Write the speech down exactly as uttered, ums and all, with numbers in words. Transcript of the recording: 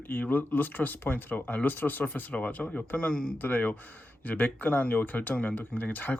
이 lustrous point라고, 아, lustrous surface라고 하죠. 요 표면들의 요 이제 매끈한 요 결정면도 굉장히 잘.